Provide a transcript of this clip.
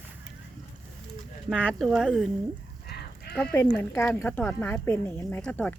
หมาตัวอื่น ก็เป็นเหมือนกันเขาถอดไม้เป็นนี่เห็นไหมเขาถอด